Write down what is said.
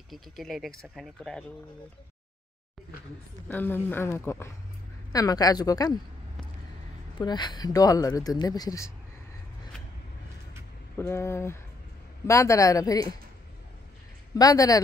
के के के ल्याइदिएको छ खानेकुराहरू। आमाको आजको काम पुरा डलहरू धुन्दै बसिरहेछ पुरा। बाँदर आएर फेरि बाँदर।